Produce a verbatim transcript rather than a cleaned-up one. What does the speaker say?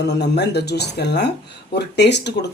நம்ம இந்த ஜூஸ்க்கெல்லாம் ஒரு டேஸ்ட் கொடுக்க.